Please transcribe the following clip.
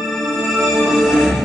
(no speech)